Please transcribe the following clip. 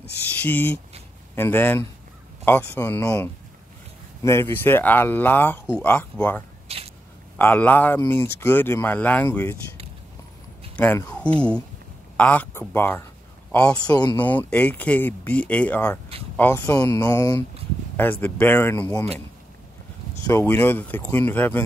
She, and then also known. And then if you say Allahu Akbar, Allah means good in my language, and Hu Akbar, also known A-K-B-A-R, also known as the barren woman. So we know that the Queen of Heaven